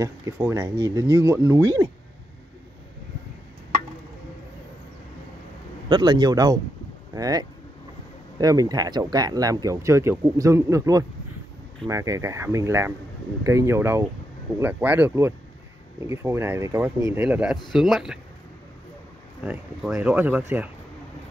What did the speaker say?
Cái phôi này nhìn nó như ngọn núi này, rất là nhiều đầu. Đấy. Thế là mình thả chậu cạn làm kiểu chơi kiểu cụm rừng cũng được luôn, mà kể cả mình làm cây nhiều đầu cũng là quá được luôn. Những cái phôi này thì các bác nhìn thấy là đã sướng mắt rồi. Đấy, quay rõ cho bác xem.